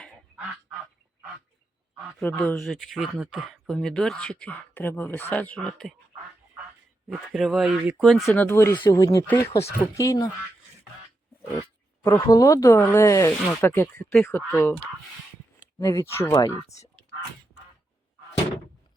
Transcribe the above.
Продовжують квітнути помідорчики, треба висаджувати. Відкриваю віконце. На дворі сьогодні тихо, спокійно. Прохолоду, але, ну, так як тихо, то не відчувається.